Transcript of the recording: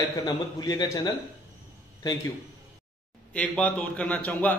करना मत भूलिएगा channel. Thank you. एक बात और करना चाहूँगा,